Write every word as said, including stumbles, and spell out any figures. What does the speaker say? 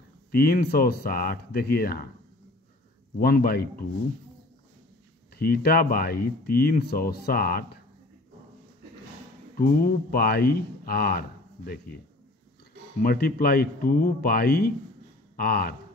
तीन सौ साठ। देखिए यहाँ one by two theta by तीन सौ साठ to pi are, देखिए multiply two pi are.